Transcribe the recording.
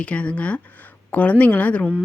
பிடிக்காதுங்க. குழந்தைங்களாம் அது ரொம்ப.